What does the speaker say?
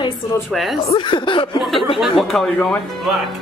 Nice little twist. What color are you going with? Black.